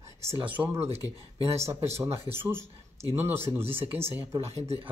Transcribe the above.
Es el asombro de que ven a esta persona, Jesús, y no se nos dice qué enseña, pero la gente